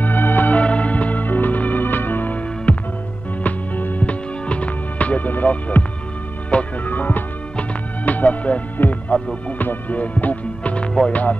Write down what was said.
Jeden roczek, potem drugi. Wdycha ten dym, a to gówno cię gubi. Twoja.